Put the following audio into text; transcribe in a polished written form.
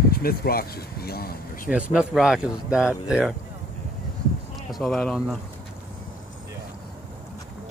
Smith Rocks is beyond. Yeah, Smith Rock is that there. I saw that on the.